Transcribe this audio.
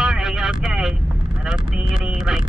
Are A-okay. I don't see any, like,